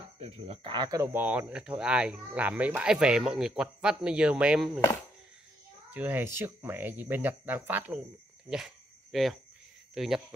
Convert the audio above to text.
Rửa cả cái đồ bò nữa thôi, ai làm mấy bãi về mọi người quật vắt nó dơ mem. Chưa hề sức mẹ gì, bên Nhật đang phát luôn nha, ghê không? Từ Nhật.